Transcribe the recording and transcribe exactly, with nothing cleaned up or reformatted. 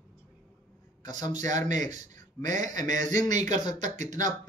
कसम से यार मैं मैं इमेजिन नहीं कर सकता कितना।